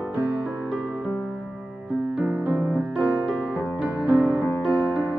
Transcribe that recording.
(no speech)